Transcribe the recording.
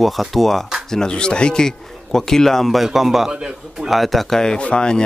Hatua zinazostahiki kwa kila ambaye kwamba atakayefanya.